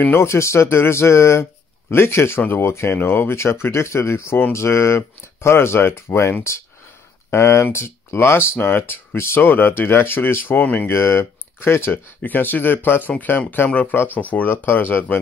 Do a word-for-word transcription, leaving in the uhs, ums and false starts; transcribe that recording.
We noticed that there is a leakage from the volcano, which I predicted it forms a parasite vent. And last night we saw that it actually is forming a crater. You can see the platform cam camera platform for that parasite vent.